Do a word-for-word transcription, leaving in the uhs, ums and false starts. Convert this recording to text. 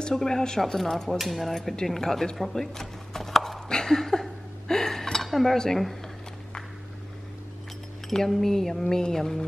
Let's talk about how sharp the knife was and then I didn't cut this properly. Embarrassing. Yummy, yummy, yummy.